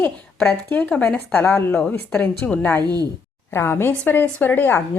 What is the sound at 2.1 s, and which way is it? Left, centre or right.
Speech, centre.